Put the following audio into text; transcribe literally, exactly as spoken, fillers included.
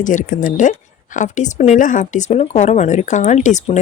ചേർക്കുന്നുണ്ട്. Half ടീസ്പൂണില്ല, half ടീസ്പൂണിലും കുറവാണ്, ഒരു കാൽ ടീസ്പൂൺ.